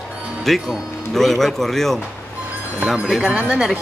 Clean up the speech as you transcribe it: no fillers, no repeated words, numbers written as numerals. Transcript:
Rico, luego de haber corrido el hambre. Recargando energía.